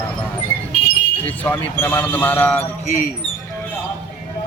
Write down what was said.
Shri Swami Premananda Maharaj key.